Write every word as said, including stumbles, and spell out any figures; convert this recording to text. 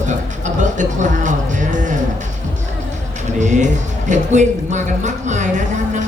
แบบ above the cloud นะ วันนี้เพนกวินมากันมากมายนะด้านหน้า